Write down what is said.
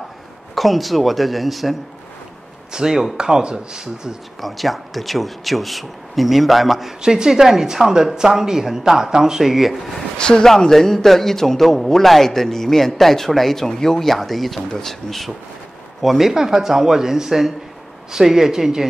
控制我的人生，只有靠着十字宝架的救赎，你明白吗？所以这段你唱的张力很大，当岁月是让人的一种的无奈的里面带出来一种优雅的一种的陈述。我没办法掌握人生，岁月渐渐。